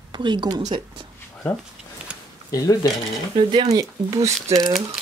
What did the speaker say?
Porygon Z. Voilà. Et le dernier. Le dernier booster.